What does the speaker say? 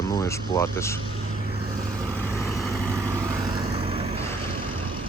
Скануєш, платиш.